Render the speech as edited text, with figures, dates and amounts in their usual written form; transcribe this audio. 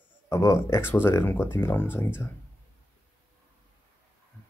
अब एक्सपोजर हेरौँ कति मिलाउन सकिन्छ।